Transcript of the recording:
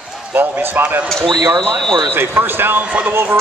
Ball will be spotted at the 40-yard line, where it's a first down for the Wolverines.